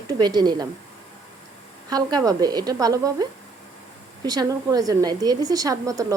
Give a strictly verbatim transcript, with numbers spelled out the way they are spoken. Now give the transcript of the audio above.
একটু বেটে নিলাম হালকাভাবে, এটা ভালোভাবে পিষানোর প্রয়োজন নাই। দিয়ে দিছি স্বাদ মতো।